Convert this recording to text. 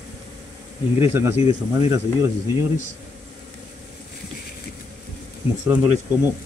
Ingresan así de esta manera, señoras y señores, mostrándoles cómo